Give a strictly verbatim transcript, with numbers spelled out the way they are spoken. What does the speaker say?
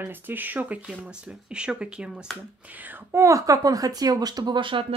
Еще какие мысли? Еще какие мысли? Ох, как он хотел бы, чтобы ваши отношения